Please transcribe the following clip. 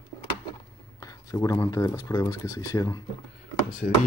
Seguramente de las pruebas que se hicieron ese día.